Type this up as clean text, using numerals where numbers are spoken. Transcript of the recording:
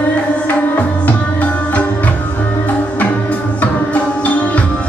(no speech)